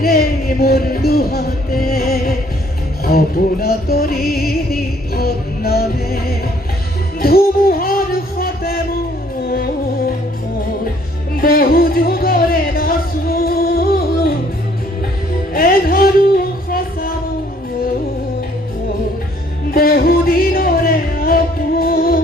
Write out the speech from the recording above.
মোৰ দুহাতে সপোন আঁতৰি দিঠক নামে ধুমুহাৰ সতে মোৰ বহু যুগৰে নাচো এন্ধাৰো সঁচা মোৰ বহুদিনৰে।